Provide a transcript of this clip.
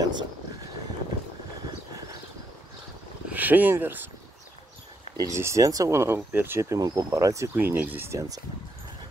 Și invers. Existența o percepem în comparație cu inexistența.